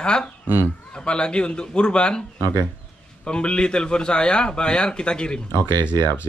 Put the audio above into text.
Apalagi untuk kurban. Oke. Pembeli telepon saya, bayar, kita kirim. Oke, siap.